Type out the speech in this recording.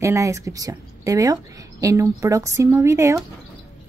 en la descripción. Te veo en un próximo video.